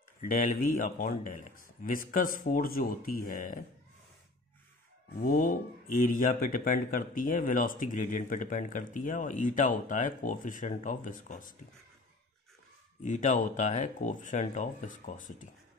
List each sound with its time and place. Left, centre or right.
0.2 s speech: left
5.2 s speech: left
13.0 s speech: left